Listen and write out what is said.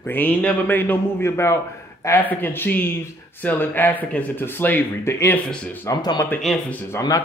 But he ain't never made no movie about African chiefs selling Africans into slavery. The emphasis. I'm talking about the emphasis. I'm not